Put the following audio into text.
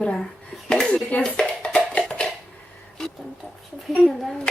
Ну, шерекез. Там так всё выглядає.